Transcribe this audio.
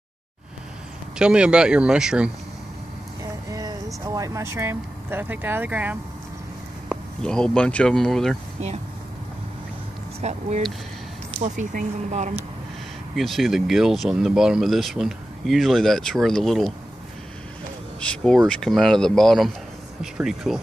Tell me about your mushroom. It is a white mushroom that I picked out of the ground. There's a whole bunch of them over there. Yeah. It's got weird fluffy things on the bottom. You can see the gills on the bottom of this one. Usually that's where the little spores come out of the bottom. That's pretty cool.